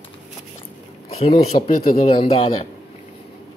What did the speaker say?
Se non sapete dove andare.